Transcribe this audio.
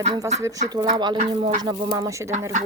Ja bym was wyprzytulała, ale nie można, bo mama się denerwuje.